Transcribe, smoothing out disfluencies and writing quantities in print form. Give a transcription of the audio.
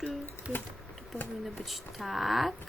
Tu powinno być tak.